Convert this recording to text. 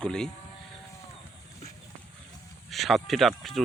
গুলি 7 fit 8 fit.